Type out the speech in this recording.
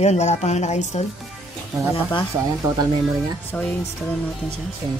Yun, wala pang naka-install. Wala pa. So, ayan, total memory niya. So, i-install natin siya. So,